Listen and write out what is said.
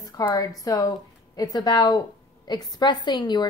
Card. So it's about expressing your